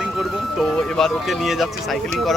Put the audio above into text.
করব। তো এবার ওকে নিয়ে যাচ্ছি সাইকেলিং করা।